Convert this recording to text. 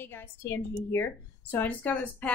Hey guys, TMG here. So I just got this pack.